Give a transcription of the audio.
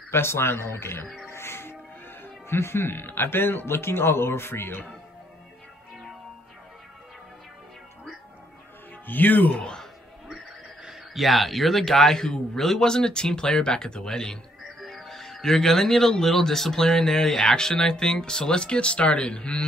Best line in the whole game. I've been looking all over for you. You. Yeah, you're the guy who really wasn't a team player back at the wedding. You're gonna need a little disciplinary action, I think. So let's get started.